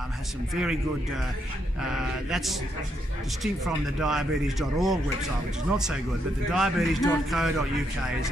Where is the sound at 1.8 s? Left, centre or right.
Centre.